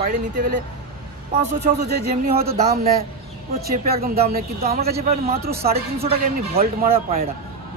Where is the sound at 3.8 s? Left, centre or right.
Right.